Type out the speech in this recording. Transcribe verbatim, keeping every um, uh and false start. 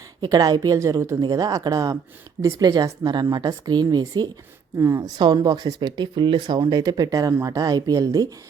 ఇక్కడ ఐపీఎల్ జరుగుతుంది కదా, అక్కడ డిస్ప్లే చేస్తున్నారనమాట. స్క్రీన్ వేసి సౌండ్ బాక్సెస్ పెట్టి ఫుల్ సౌండ్ అయితే పెట్టారనమాట ఐపీఎల్ది.